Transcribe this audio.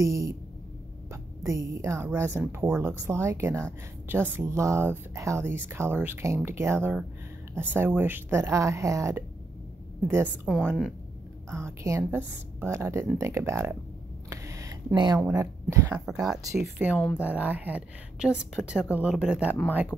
The resin pour looks like, and I just love how these colors came together. I so wish that I had this on canvas, but I didn't think about it. Now, when I forgot to film that I had just took a little bit of that Michael